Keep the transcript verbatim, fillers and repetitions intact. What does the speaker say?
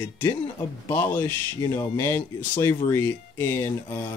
It didn't abolish, you know, man slavery in uh,